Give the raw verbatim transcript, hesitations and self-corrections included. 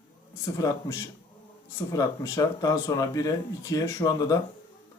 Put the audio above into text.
sıfır altmış sıfır altmışa, daha sonra bire, ikiye, şu anda da.